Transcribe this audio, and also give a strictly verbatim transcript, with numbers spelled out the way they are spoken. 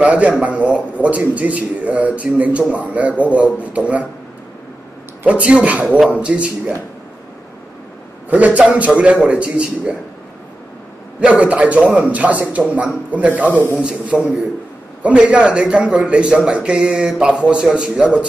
有啲人問我，我支唔支持誒佔領中環咧嗰個活動咧？個招牌我係唔支持嘅，佢嘅爭取咧我哋支持嘅，因為佢大狀啊唔差識中文，咁你搞到滿城風雨。咁你因為你根據你上維基百科 search 一個。